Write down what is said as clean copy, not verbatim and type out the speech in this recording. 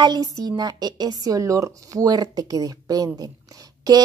Alicina es ese olor fuerte que desprenden, que